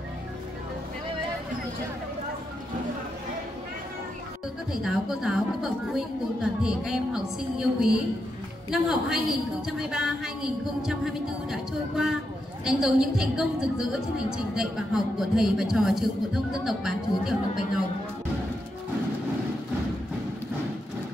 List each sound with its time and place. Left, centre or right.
4.8 s a woman's voice: centre